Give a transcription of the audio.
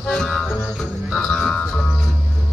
(no speech)